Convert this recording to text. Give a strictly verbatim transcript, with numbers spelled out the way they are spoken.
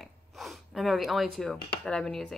And they're the only two that I've been using.